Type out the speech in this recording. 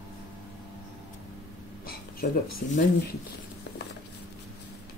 J'adore, c'est magnifique.